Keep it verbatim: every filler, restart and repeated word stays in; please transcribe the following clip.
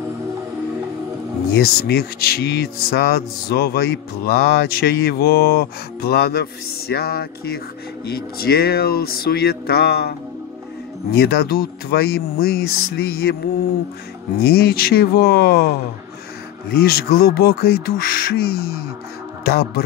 Не смягчится от зова и плача его планов всяких и дел суета. Не дадут твои мысли ему ничего, лишь глубокой души добра.